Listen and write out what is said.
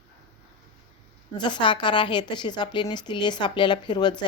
जसा आकार आहे तशीच आपली नुसती लेस आपल्याला फिरवत जायची.